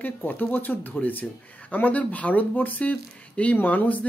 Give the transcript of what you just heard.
কত বছর ধরেছেন। আমাদের ভারতবর্ষের এই মানুষদের।